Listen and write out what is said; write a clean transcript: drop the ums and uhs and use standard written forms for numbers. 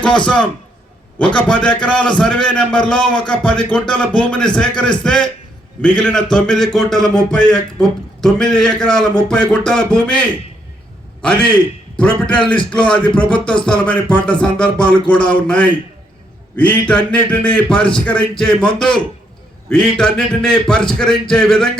కోసం ఒక 10 ఎకరాల సర్వే నెంబర్లో ఒక 10 కుంటల భూమిని సేకరిస్తే మిగిలిన 9 కుంటల 9 ఎకరాల 30 గుంటల భూమి అది ప్రొపిటల్ లిస్ట్ లో అది ప్రభుత్వ స్థలమని పడ్డ సందర్భాలు కూడా ఉన్నాయి. వీటన్నిటినీ పరిష్కరించే ముందు వీటన్నిటినీ పరిష్కరించే విధంగా.